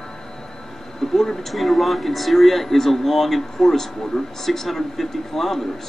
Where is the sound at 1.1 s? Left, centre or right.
Centre.